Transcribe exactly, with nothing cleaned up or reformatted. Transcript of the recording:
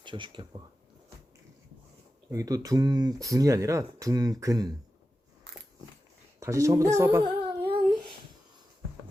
지워줄게, 아빠가. 여기 또 둥군이 아니라 둥근. 다시 처음부터 써봐.